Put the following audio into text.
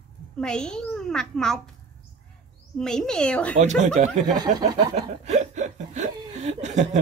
Mỹ mặt mộc, mỹ miều. Ôi trời trời.